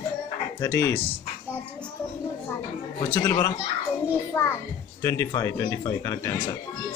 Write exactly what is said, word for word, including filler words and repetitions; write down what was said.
That is That is twenty-five. ഒച്ചത്തിൽ പറ. Twenty-five. Twenty five twenty five correct answer.